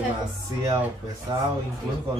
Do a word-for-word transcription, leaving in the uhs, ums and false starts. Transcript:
Demasiado pesado, incluso cuando